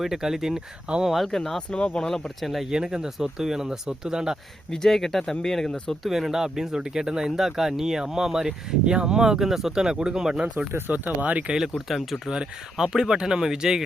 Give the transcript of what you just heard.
போயிட்டு களி தின்னு அவன் வாழ்க்கை நாசனமாக போனாலும் பிரச்சனை இல்லை, எனக்கு அந்த சொத்து வேணும், அந்த சொத்து தான்டா. விஜய் கேட்டால் தம்பி எனக்கு இந்த சொத்து வேணும்டா அப்படின்னு சொல்லிட்டு கேட்டிருந்தா, இந்தாக்கா நீ என் அம்மா மாதிரி, என் அம்மாவுக்கு இந்த சொத்தை நான் கொடுக்க மாட்டேன்னு சொல்லிட்டு சொத்தை வாரி கையில் கொடுத்து அனுப்பிச்சி விட்ருவாரு. அப்படிப்பட்ட நம்ம விஜய்.